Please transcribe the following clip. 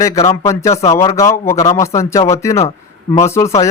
ग्रामपंचायत सावरगाव व ग्रामस्थांच्या वतीनं महसूल सहाय्यक.